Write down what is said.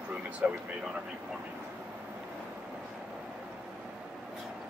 Improvements that we've made on our Hank Moore Beach.